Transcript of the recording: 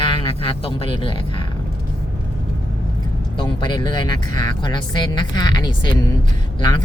างนะคะ ตรงไปเรื่อยๆค่ะ ตรงไปเรื่อยๆนะคะ คนละเส้นนะคะ อันนี้เส้นหลัง